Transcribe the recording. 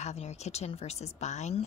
Have in your kitchen versus buying.